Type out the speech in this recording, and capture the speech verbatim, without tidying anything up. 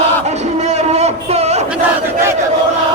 অসীমের রক্ত।